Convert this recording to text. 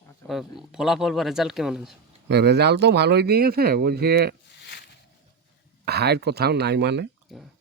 ফলাফল বা রেজাল্ট কেমন হয়েছে? রেজাল্ট তো ভালোই দিয়েছে, বলছে হাইর কোথাও নাই মানে।